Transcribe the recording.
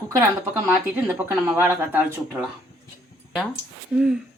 குக்கரை அந்த பக்கம் மாற்றிட்டு இந்த பக்கம் நம்ம வாழைக்காய் தாளிச்சு விட்டுறலாம்.